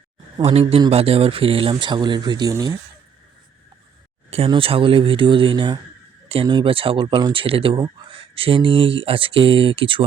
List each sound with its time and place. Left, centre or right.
0.3 s speech: right
4.3 s speech: right